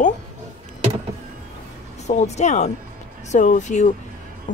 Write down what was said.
Folds down. So if you